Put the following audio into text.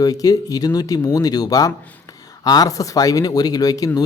കിലോയ്ക്ക് 203 രൂപ. RSS 5-ന് ഒരു കിലോയ്ക്ക്.